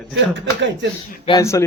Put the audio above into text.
Kain soli.